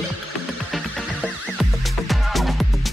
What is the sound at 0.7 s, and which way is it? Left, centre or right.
Music, centre.